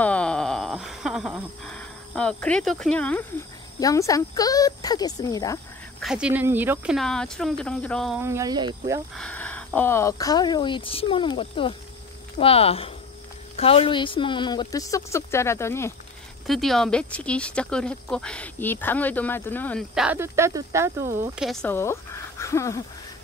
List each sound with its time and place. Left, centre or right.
0.0 s wail: centre
3.8 s speech: centre
6.0 s speech: centre
9.1 s speech: centre
21.4 s speech: centre
22.4 s a sound: centre